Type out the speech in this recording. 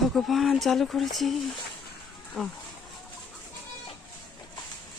ভগবান, চালু করেছি।